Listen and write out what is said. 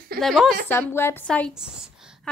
There are some websites.